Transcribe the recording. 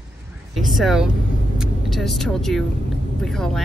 So I just told you we call